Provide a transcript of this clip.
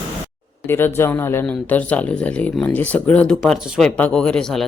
मंदिरात जाऊन आल्यानंतर चालू झाली, म्हणजे सगळं दुपारचं स्वयंपाक वगैरे झाला.